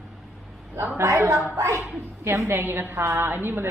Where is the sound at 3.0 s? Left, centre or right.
Right.